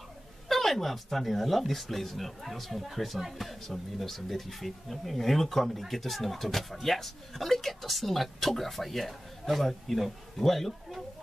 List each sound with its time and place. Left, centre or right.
0.5 s speech: centre